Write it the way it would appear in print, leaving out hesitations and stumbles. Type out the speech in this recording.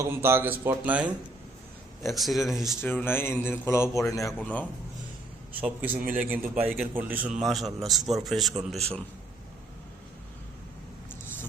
রকম দাগ স্পট নাই, অ্যাক্সিডেন্ট হিস্ট্রিও নাই, ইঞ্জিন খোলাও পড়েনি এখনও। সব কিছু মিলে কিন্তু বাইকের কন্ডিশন মাশাআল্লাহ super fresh condition.